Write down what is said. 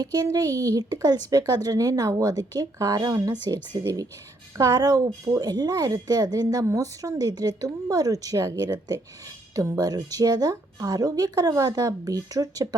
ಏಕೆಂದರೆ ಈ ಹಿಟ್ಟು ಕಲಿಸ್ಬೇಕಾದ್ರೇ ನಾವು ಅದಕ್ಕೆ ಖಾರವನ್ನು ಸೇರಿಸಿದ್ದೀವಿ. ಖಾರ, ಉಪ್ಪು ಎಲ್ಲ ಇರುತ್ತೆ. ಅದರಿಂದ ಮೊಸರೊಂದಿದ್ರೆ ತುಂಬ ರುಚಿಯಾಗಿರುತ್ತೆ. ತುಂಬ ರುಚಿಯಾದ ಆರೋಗ್ಯಕರವಾದ ಬೀಟ್ರೂಟ್ ಚಪಾತಿ.